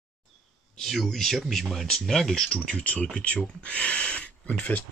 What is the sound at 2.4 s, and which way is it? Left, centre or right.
Speech, centre.